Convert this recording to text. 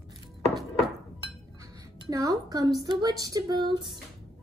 Now comes the vegetables.